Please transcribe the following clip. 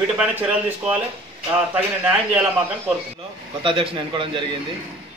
వీటిపైన చర్యలు తీసుకోవాలి, తగిన న్యాయం చేయాలి మాకని కోరుతున్నాం. కొత్త అధ్యక్షుని ఎన్నుకోవడం జరిగింది.